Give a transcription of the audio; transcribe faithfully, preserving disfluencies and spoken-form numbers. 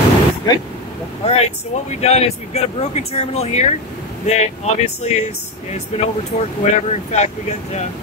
Good? All right, so what we've done is we've got a broken terminal here that obviously is, has been over torqued or whatever. In fact, we got uh,